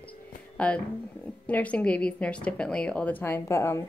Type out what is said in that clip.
Nursing babies nurse differently all the time, but